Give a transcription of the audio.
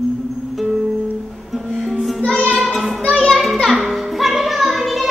Estoy harta, estoy harta. Harry no va a venir.